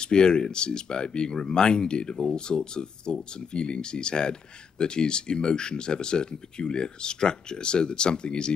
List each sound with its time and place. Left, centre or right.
0.0 s speech: left